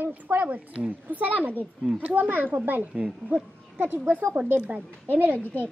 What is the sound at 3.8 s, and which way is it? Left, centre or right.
Speech, right.